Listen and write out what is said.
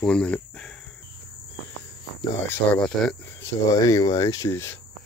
1 minute. All right, sorry about that. So anyway, she's